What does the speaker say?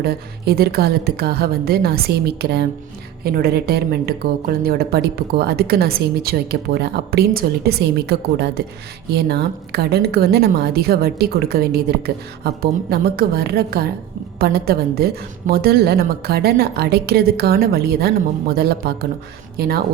எதிர்காலத்துக்காக வந்து நான் சேமிக்கிறேன், என்னோடய ரிட்டையர்மெண்ட்டுக்கோ குழந்தையோட படிப்புக்கோ அதுக்கு நான் சேமித்து வைக்க போகிறேன் அப்படின்னு சொல்லிட்டு சேமிக்கக்கூடாது. ஏன்னா கடனுக்கு வந்து நம்ம அதிக வட்டி கொடுக்க வேண்டியது இருக்குது. அப்போ நமக்கு வர்ற பணத்தை வந்து முதல்ல நம்ம கடனை அடைக்கிறதுக்கான வழியை தான் நம்ம முதல்ல பார்க்கணும். ஏன்னா.